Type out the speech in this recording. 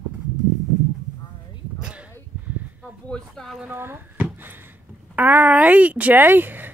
All right, all right. My boy styling on him. All right, Jay.